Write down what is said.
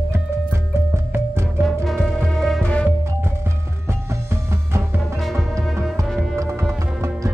(no speech)